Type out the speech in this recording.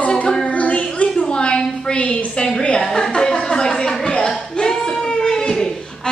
It's a completely wine-free sangria. It tastes just like sangria. Yay!